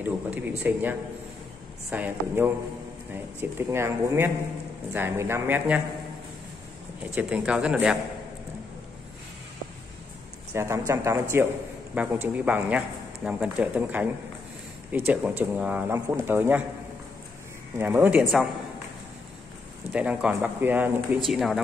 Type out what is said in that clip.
Đủ các thiết bị vệ sinh nhá. Xài cửa nhôm. Đấy, diện tích ngang 4 m, dài 15 m nhá. Trên tầng cao rất là đẹp. Giá 880 triệu, ba công chứng vi bằng nhá. Nằm gần chợ Tân Khánh, đi chợ khoảng chừng 5 phút là tới nhá. Nhà mới hoàn thiện xong. Hiện tại đang còn bác những quý anh chị nào đang.